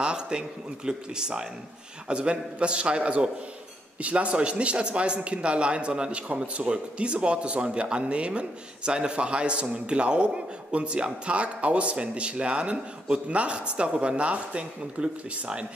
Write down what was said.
Nachdenken und glücklich sein. Also wenn, was schreibt, also ich lasse euch nicht als Waisenkinder allein, sondern ich komme zurück. Diese Worte sollen wir annehmen, seine Verheißungen glauben und sie am Tag auswendig lernen und nachts darüber nachdenken und glücklich sein.